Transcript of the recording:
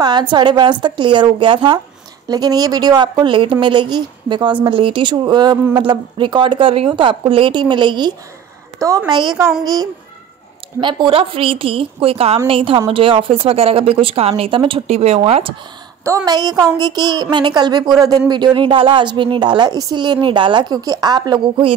5, 5:30 तक क्लियर हो गया था। लेकिन ये वीडियो आपको लेट मिलेगी because मैं लेट ही मतलब रिकॉर्ड कर रही हूँ, तो आपको लेट ही मिलेगी। तो मैं ये कहूँगी, मैं पूरा फ्री थी, कोई काम नहीं था मुझे, ऑफिस वगैरह का भी कुछ काम नहीं था, मैं छुट्टी पे हूँ आज। तो मैं ये कहूँगी कि मैंने कल भी पूरा दिन वीडियो नहीं डाला, आज भी नहीं डाला, इसीलिए नहीं डाला क्योंकि आप लोगों को ये